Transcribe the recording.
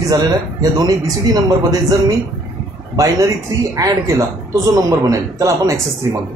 झालेला आहे. या दोन्ही BCD नंबरमध्ये जर मी बायनरी 3 ॲड केला, तो जो नंबर बनेल त्याला आपण एक्सेस 3 म्हणतो.